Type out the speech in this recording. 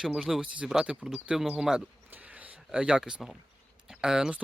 Можливості зібрати продуктивного меду, якісного.